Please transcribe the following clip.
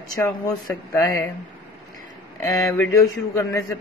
अच्छा हो सकता है। वीडियो शुरू करने से।